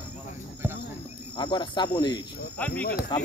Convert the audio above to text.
Agora sabonete.